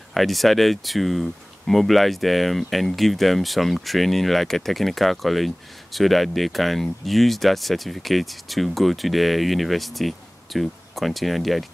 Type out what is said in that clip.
I decided to mobilize them and give them some training like a technical college so that they can use that certificate to go to the university to continue their education.